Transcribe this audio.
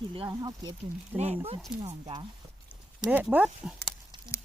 ที่เหลือให้เฮาเก็บอยู่นี่ เละเบิดพี่น้องจ๋า เละเบิด